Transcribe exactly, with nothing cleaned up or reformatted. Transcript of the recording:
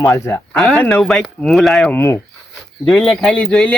માલ છે આ છે નવું બાઈક હું લાયો હું. જોઈ લે, ખાલી જોઈ લે.